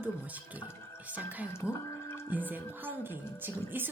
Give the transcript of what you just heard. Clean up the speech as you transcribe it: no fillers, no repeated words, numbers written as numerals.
도 멋있게 시작하고 인생 황혼기인 지금 이.